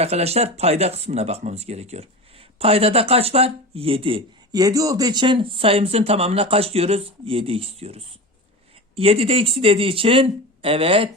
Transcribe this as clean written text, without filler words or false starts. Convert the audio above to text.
Arkadaşlar, payda kısmına bakmamız gerekiyor. Paydada kaç var? 7. 7 olduğu için sayımızın tamamına kaç diyoruz? 7x diyoruz. 7'de x'i dediği için evet.